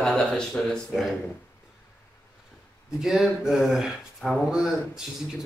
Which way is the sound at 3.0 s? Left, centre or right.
Centre.